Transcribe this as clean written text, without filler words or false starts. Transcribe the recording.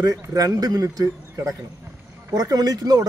ഒരു 2 മിനിറ്റ് കിടക്കണം. ഉറക്കമെണീക്കുന്ന.